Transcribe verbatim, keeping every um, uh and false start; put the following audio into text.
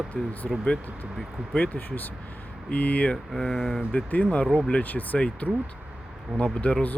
Зробити тобі, купити щось. І е, дитина, роблячи цей труд, вона буде розуміти.